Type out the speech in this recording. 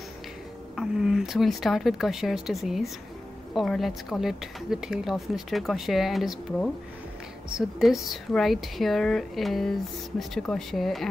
So we'll start with Gaucher's disease, or let's call it the tale of Mr. Gaucher and his bro. So this right here is Mr. Gaucher.